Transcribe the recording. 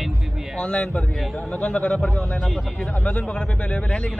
पे भी है। ऑनलाइन पर भी है, अमेज़न वगैरह पर भी ऑनलाइन आपका सब चीज़ अमेज़न वगैरह पे भी अवेलेबल है, लेकिन।